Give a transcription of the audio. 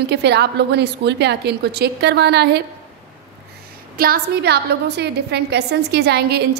क्योंकि फिर आप लोगों ने स्कूल पे आके इनको चेक करवाना है। क्लास में भी आप लोगों से डिफरेंट क्वेश्चंस किए जाएंगे। इन।